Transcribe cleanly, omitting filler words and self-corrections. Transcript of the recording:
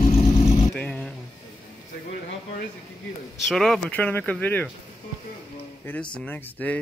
Damn. It's like, how far is it, Kiki? Like, shut up, I'm trying to make a video. It is the next day.